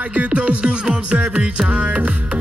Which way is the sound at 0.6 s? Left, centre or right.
Right.